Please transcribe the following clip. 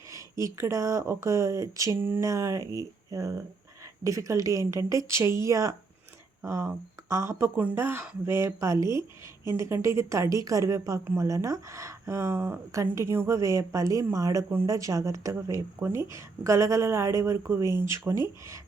ఇక్కడ ఒక చిన్న డిఫికల్టీ ఏంటంటే చెయ్య ఆపకుండా వేపాలి. ఎందుకంటే ఇది తడి కరివేపాకు వలన కంటిన్యూగా వేపాలి, మాడకుండా జాగ్రత్తగా వేపుకొని గలగలలాడే వరకు వేయించుకొని.